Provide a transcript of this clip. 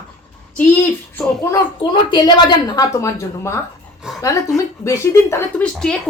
Chips, কোনো কোনো তেলে বাজার না তোমার জন্য মা। তাহলে তুমি বেশি দিন তাহলে তুমি স্টে।